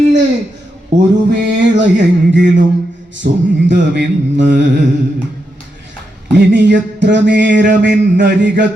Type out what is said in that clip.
ഒരു വേളയെങ്കിലും സ്വന്തമെന്ന്. ഇനി എത്ര നേരമെന്നരിക.